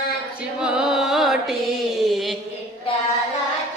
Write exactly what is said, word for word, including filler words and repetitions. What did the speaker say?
मोठी. विठ्ठलाची.